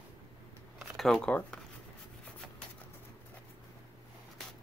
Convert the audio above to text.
Code card.